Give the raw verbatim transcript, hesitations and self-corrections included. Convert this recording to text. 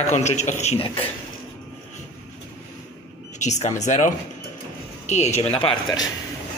Zakończyć odcinek. Wciskamy zero i jedziemy na parter.